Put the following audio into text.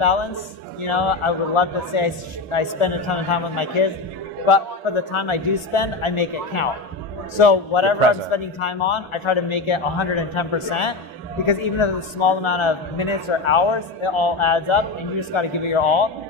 Balance. You know, I would love to say I spend a ton of time with my kids, but for the time I do spend, I make it count. So whatever I'm spending time on, I try to make it 110%, because even if it's a small amount of minutes or hours, it all adds up, and you just got to give it your all.